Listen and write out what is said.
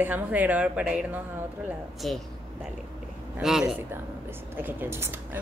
Dejamos de grabar para irnos a otro lado. Sí. Dale, dame un besito, dame un besito.